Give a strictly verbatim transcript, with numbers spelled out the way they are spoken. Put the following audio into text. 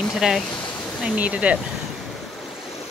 Today. I needed it.